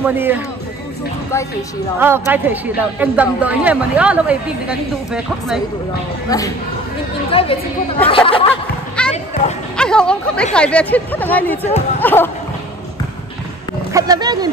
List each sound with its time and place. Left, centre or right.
0.0 s speech: centre
2.0 s speech: centre
7.2 s a woman's voice: centre
9.0 s children playing: centre
9.4 s a sound: left
9.8 s speech: centre
13.9 s speech: centre